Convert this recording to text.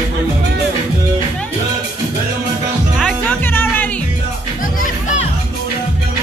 I took it already.